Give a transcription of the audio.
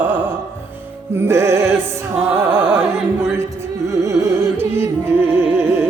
내 삶을 드리네.